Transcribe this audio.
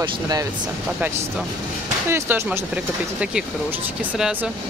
Больше нравится по качеству. Здесь тоже можно прикупить вот такие кружечки сразу.